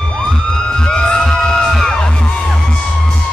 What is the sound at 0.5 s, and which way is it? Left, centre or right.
Music, centre.